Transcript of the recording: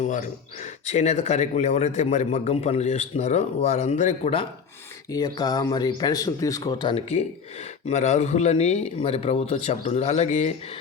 వారు చేనేత కార్యక్రమాలు ఎవరైతే మరి మగ్గం పనులు చేస్తున్నారో వారందరికీ కూడా ఈ యొక్క మరి పెన్షన్ తీసుకోవటానికి మరి అర్హులని మరి ప్రభుత్వం చెప్పడం. అలాగే.